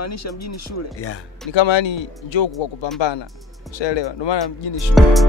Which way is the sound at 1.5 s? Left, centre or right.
Left.